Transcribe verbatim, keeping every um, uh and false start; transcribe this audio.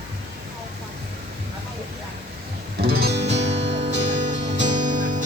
(no speech)